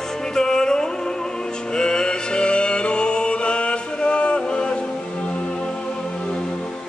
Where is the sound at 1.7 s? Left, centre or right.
Centre.